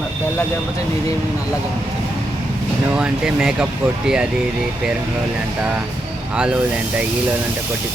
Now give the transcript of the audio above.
తెల్లగా కనిపిస్తే, నీదేమి నల్లగా కనిపిస్తుంది. నువ్వంటే మేకప్ కొట్టి అది ఇది పేరెంట్ అంట, ఆ లోలు అంట, ఈ లోలు అంట కొట్టి.